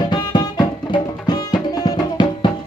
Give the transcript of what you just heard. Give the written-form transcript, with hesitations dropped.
(no speech)